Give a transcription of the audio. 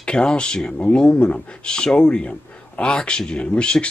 Calcium, aluminum, sodium, oxygen. We're